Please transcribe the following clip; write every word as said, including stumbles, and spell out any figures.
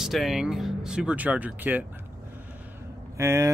Mustang supercharger kit. And